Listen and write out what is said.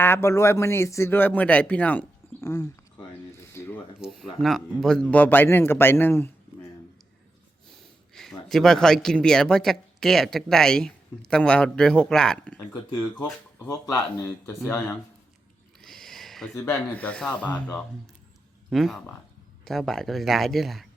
บ่รวยมื้อนี้สิรวยมื้อใดพี่น้อง ข้อยนี่ก็สิรวย 6 ล้าน เนาะ บ่ใบหนึ่งก็ใบหนึ่ง แม่น สิบ่ค่อยกินเบียร์บ่จักแก้วจักใด ตั้งว่าได้ 6 ล้าน อันก็ถือ 6 ล้านนี่จะสิเอาหยัง ข้อยสิแบ่งให้เจ้า 20 บาทดอก 20 บาท 20 บาทก็หลายเด้อล่ะ